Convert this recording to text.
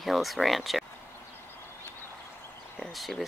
Hills Ranch. Because she was